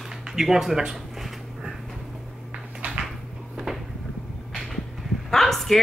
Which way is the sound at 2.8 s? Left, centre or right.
Right.